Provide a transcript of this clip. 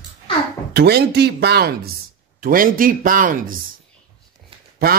20 pounds، 20 pounds.